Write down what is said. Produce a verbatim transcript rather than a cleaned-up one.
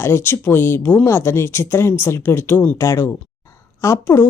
రెచ్చిపోయి భూమాతని చిత్రహింసలు పెడుతూ ఉంటాడు. అప్పుడు.